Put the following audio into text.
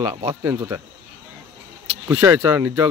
ವಾಸನೆ ಅನ್ಸುತ್ತೆ. ಖುಷಿ ಆಯ್ತು ಸರ್ ನಿಜ.